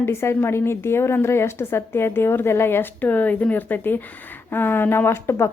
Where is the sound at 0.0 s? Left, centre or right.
Left.